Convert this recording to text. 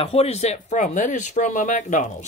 What is that from? That is from a McDonald's.